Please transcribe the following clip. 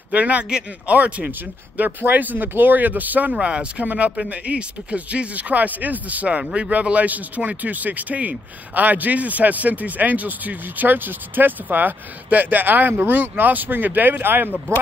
They're not getting our attention. They're praising the glory of the sunrise coming up in the east because Jesus Christ is the sun. Read Revelations 22:16. I, Jesus, has sent these angels to the churches to testify that I am the root and offspring of David. I am the